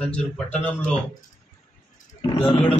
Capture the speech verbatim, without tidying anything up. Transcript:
పట్టణంలో జరగడం.